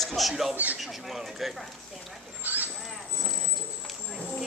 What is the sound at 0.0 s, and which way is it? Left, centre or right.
Speech, centre.